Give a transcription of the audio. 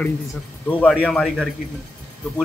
खड़ी थी सर? दो गाड़ियाँ हमारी घर की थी जो पूरी।